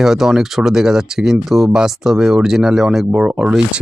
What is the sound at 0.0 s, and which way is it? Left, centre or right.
Speech, centre.